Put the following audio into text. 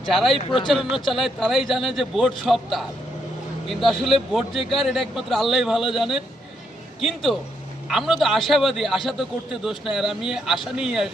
যারাই প্রচারণা চালায় তারাই জানে যে ভোট সব তার, কিন্তু আসলে ভোট যে কার এটা একমাত্র আল্লাহই ভালো জানেন। কিন্তু আমরা তো আশাবাদী, আশা তো করতে দোষ নাই। আর আমি আশা নিয়ে।